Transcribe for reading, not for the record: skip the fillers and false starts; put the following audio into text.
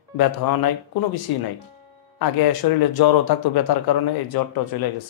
ব্যথাও নাই, কোনো কিছুই নাই। আগে শরীরে জ্বরও থাকতো ব্যথার কারণে, এই জ্বরটাও চলে গেছে।